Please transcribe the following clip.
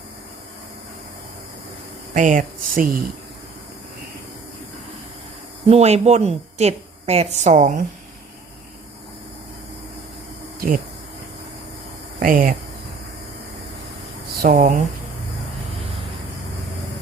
84 หน่วยบน 782 782